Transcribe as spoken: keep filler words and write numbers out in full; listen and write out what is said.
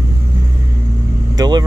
Deliver.